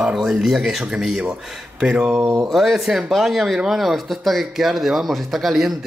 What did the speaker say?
Largo del día, que eso que me llevo. Pero ¡ay, se empaña, mi hermano! Esto está que arde, vamos, está caliente.